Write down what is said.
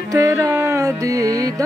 तेरा दीदार।